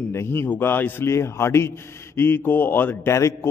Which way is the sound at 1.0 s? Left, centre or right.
Left.